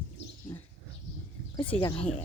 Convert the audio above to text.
คือสิอยากแห้ง